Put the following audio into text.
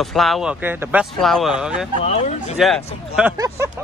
Flower, okay, the best flower, okay. Flowers? Yeah.